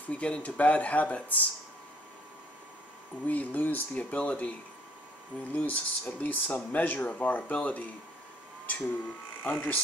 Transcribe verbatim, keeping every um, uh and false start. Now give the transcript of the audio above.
If we get into bad habits, we lose the ability, we lose at least some measure of our ability to understand.